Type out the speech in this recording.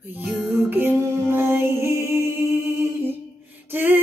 You give me.